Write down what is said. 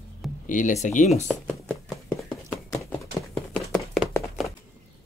Y le seguimos.